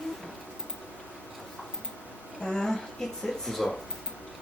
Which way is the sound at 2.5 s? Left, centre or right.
Centre.